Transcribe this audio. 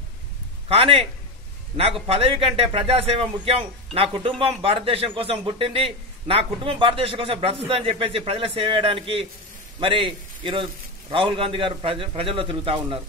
కానీ నాకు పదవి కంటే ప్రజాసేవ ముఖ్యం. నా కుటుంబం భారతదేశం కోసం పుట్టింది, నా కుటుంబం భారతదేశం కోసం బ్రతుకుతుందని చెప్పేసి ప్రజల సేవ చేయడానికి మరి ఈరోజు రాహుల్ గాంధీ గారు ప్రజల్లో తిరుగుతూ ఉన్నారు.